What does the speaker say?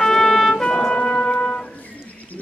(no speech)